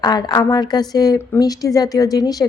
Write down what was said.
আর আমার কাছে মিষ্টি জাতীয় জিনিস।